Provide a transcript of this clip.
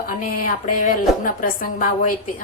અને આપણે લગ્ન પ્રસંગમાં હોય.